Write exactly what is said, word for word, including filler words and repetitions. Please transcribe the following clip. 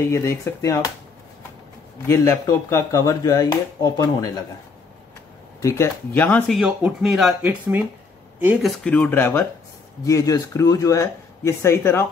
ये देख सकते हैं आप, ये लैपटॉप का कवर जो है ये ओपन होने लगा है, ठीक है। यहां से ये उठ नहीं रहा, it's mean एक स्क्रू ड्राइवर, ये जो स्क्रू जो है ये सही तरह।